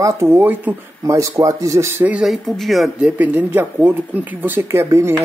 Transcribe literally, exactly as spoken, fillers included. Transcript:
quatro, oito, mais quatro, dezesseis, aí por diante, dependendo de acordo com o que você quer, B N R.